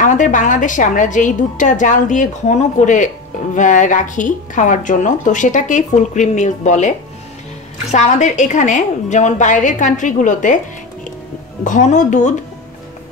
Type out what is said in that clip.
আমাদের বাংলাদেশে আমরা যেই দুধটা জাল দিয়ে ঘন করে রাখি খাওয়ার জন্য, তো সেটাকেই full cream milk বলে। তো আমাদের এখানে যেমন বাইরের কান্ট্রিগুলোতে ঘন দুধ।